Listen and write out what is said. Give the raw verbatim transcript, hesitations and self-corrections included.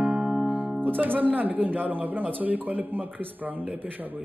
Kuthe kusemnandi kunjalo, ngavele ngathola i-call ephuma Chris Brown le phesheya.